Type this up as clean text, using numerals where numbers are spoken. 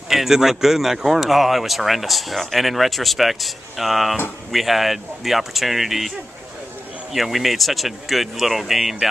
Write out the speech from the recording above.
It didn't look good in that corner. Oh, it was horrendous. Yeah. And in retrospect, we had the opportunity. You know, we made such a good little gain down.